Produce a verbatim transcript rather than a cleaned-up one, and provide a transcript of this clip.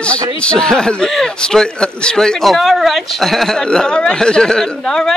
Straight, uh, straight off. No red shoes and no red jacket, no red.